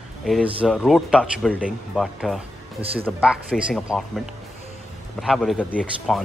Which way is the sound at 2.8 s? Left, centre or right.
Centre.